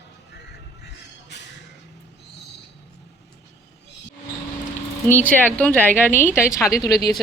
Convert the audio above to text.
নিচে একদম জায়গা নেই, তাই ছাদে তুলে দিয়েছে।